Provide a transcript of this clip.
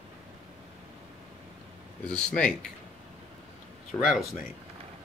Is a snake. It's a rattlesnake.